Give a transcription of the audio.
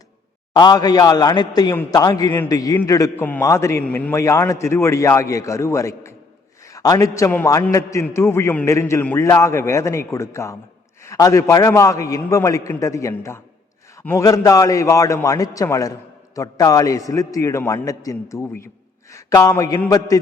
ஆகையால் அனைத்தையும் தாங்கி நின்று ஈன்றெடுக்கும் மாதரின் மென்மையான திருவடியாகிய கருவறைக்கு அனிச்சமும் அன்னத்தின் தூவியும் நெருஞ்சில் முள்ளாக வேதனை கொடுக்காமல் அது பழமாக இன்பமளிக்கின்றது என்றால், முகர்ந்தாலே வாடும் அனிச்ச மலரும் தொட்டாலே செலுத்தியிடும் அன்னத்தின் தூவியும் காம இன்பத்தை.